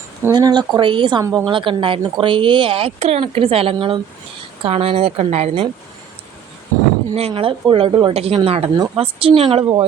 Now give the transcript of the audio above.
അങ്ങനെയുള്ള കുറേ സംഭവങ്ങളൊക്കെ ഉണ്ടായിരുന്നു. കുറേ ഏക്കർ കണക്കിന് സ്ഥലങ്ങളും കാണാനതൊക്കെ ഉണ്ടായിരുന്നു. പിന്നെ ഞങ്ങൾ ഉള്ളോട്ട് ഉള്ളോട്ടേക്ക് ഇങ്ങനെ നടന്നു. ഫസ്റ്റ് ഞങ്ങൾ പോയത്.